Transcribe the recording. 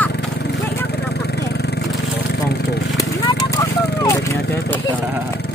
Kosong tuh. Nggak ada kosong. Kulitnya aja itu.